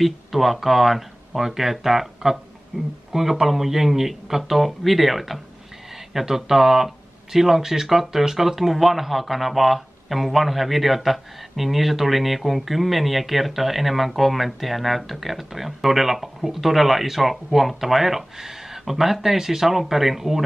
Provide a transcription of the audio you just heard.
Vittuakaan oikein, että kuinka paljon mun jengi katsoo videoita. Ja silloin siis katso, jos katsotte mun vanhaa kanavaa ja mun vanhoja videoita, niin niissä tuli niinku kymmeniä kertoja enemmän kommentteja ja näyttökertoja. Todella, todella iso huomattava ero. Mutta mä tein siis alun perin uuden.